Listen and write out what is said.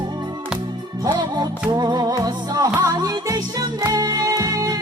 더 못 줘서 한이 되셨네.